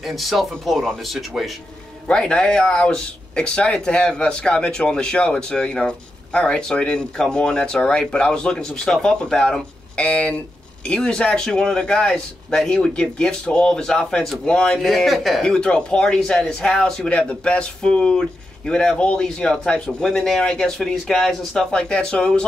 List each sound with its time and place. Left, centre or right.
0.0 s speech: centre
2.0 s speech: centre
10.0 s speech: left
14.8 s speech: centre
15.4 s speech: centre
21.5 s speech: centre